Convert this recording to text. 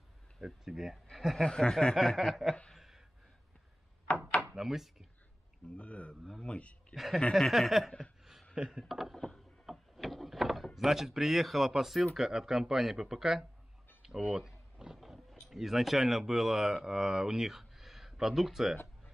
Это тебе. На мысике? Да, на мысике. Значит, приехала посылка от компании ППК. Вот. Изначально была у них продукция.